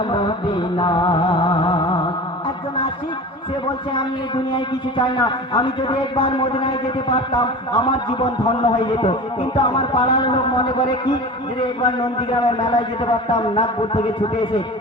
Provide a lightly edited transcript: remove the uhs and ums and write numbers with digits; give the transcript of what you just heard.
Medina. একজন আশিক, সে বলছে আমি এই দুনিয়ায় কিছু চাই না, আমি যদি একবার মদিনায় যেতে পারতাম আমার জীবন ধন্য হয়ে যেত। কিন্তু আমার পাড়ার লোক মনে করে কি, যদি একবার নন্দীগ্রামের মেলায় যেতে পারতাম, নাগপুর থেকে ছুটে এসে।